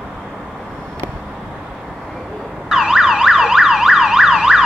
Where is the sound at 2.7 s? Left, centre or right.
Centre.